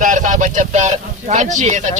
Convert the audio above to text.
675, 700.